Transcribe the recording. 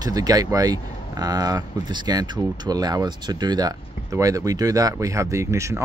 To the gateway with the scan tool to allow us to do that. The way that we do that, we have the ignition